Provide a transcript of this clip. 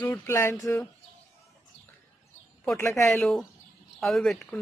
Fruit plants, పొట్లకాయలు అవి పెట్టుకున్నాం.